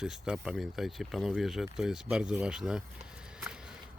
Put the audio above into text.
Czysta. Pamiętajcie, panowie, że to jest bardzo ważne.